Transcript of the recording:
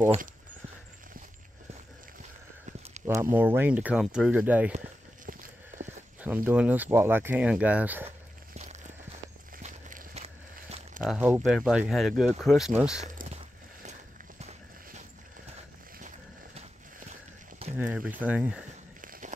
For a lot more rain to come through today. So I'm doing this while I can, guys. I hope everybody had a good Christmas and everything.